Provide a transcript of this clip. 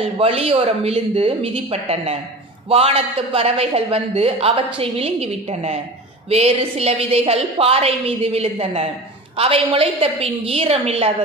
வழியோரம் விழுந்து மிதிப்பட்டன. வானத்து பறவைகள் வந்து அவற்றை விழுங்கிவிட்டன. வேறு சில விதைகள் பாறை மீது விழுந்தன. அவை முளைத்த பின் ஈரமில்லாத.